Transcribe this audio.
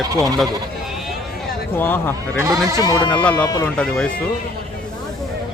ఎక్కువ ఉండదు. 2 నుంచి 3 నెలల లోపల ఉంటుంది వయసు.